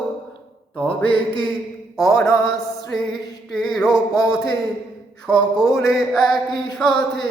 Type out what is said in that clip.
তবে কি অনাসৃষ্টির পথে সকলে একই সাথে?